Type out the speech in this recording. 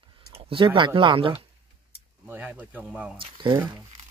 Xếp gạch làm cho. Mời hai vợ chồng vào. Thế.